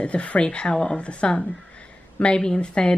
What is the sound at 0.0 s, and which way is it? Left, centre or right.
Speech, left.